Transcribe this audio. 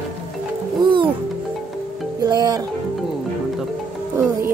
Jeler. Mantap.